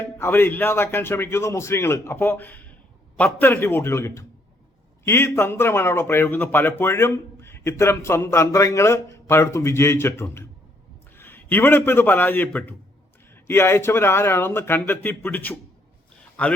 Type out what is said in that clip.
അവരെ ഇല്ലാതാക്കാൻ ശ്രമിക്കുന്നു മുസ്ലിങ്ങൾ. അപ്പോൾ 10 ഇരട്ടി വോട്ടുകൾ കിട്ടും. ഈ തന്ത്രമാണ് അവിടെ പ്രയോഗിക്കുന്നത്. പലപ്പോഴും ഇത്തരം തന്ത്രങ്ങൾ പലയിടത്തും വിജയിച്ചിട്ടുണ്ട്. ഇവിടെ ഇപ്പോൾ ഇത് പരാജയപ്പെട്ടു. ഈ അയച്ചവരാരാണെന്ന് കണ്ടെത്തി പിടിച്ചു. അത്.